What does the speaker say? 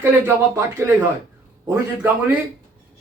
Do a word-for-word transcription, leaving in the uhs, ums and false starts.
পাটকেলের জবাব পাটকেলেই হয়। অভিজিৎ গাঙ্গুলি।